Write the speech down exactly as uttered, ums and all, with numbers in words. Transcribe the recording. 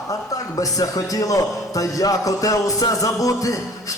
А так би ся хотіло, та як оте усе забути.